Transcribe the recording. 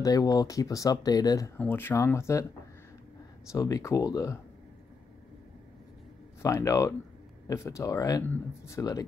They will keep us updated on what's wrong with it. So it'll be cool to find out if it's all right and if they let it